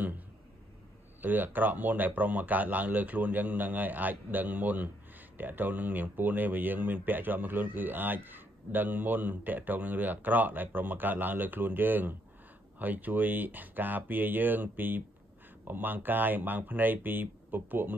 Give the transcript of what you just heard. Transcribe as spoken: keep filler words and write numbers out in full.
ឬអាក្រក់មុនដែលប្រុងមកកើតឡើងលើខ្លួនយើងនឹងហើយអាចដឹងមុនតកតងនឹងនាងពួននេះបើយើងមានពាក់ជាប់នឹងខ្លួនគឺអាចដឹងមុនតកតងនឹងរឿងអាក្រក់ដែលប្រុងមកកើតឡើងលើខ្លួនយើងហើយជួយការពារយើងពីបំបាំងកាយបំបាំងភ្នែកពីពពួក។